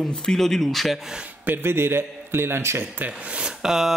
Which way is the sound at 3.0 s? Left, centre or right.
Right.